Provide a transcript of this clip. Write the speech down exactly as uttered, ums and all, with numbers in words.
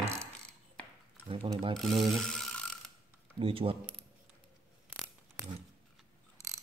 Đấy, con này bipolar nhé, đuôi chuột. Đấy.